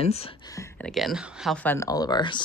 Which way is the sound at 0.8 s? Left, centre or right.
Centre.